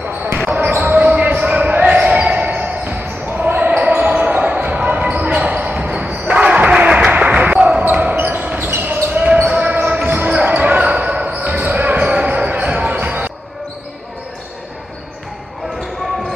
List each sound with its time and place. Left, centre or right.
0.8 s basketball bounce: right
7.5 s basketball bounce: centre
7.9 s basketball bounce: right
8.6 s basketball bounce: right